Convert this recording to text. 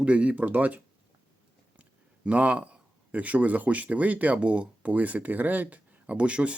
Буде її продати якщо ви захочете вийти або повисити грейд, або щось.